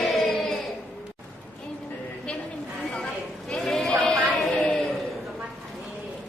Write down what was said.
เฮ้หนึ่งสองสามเฮ้ ต่อไป ต่อไปค่ะนี่